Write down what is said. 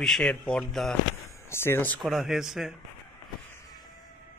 অফিসের পর্দা চেঞ্জ করা হয়েছে।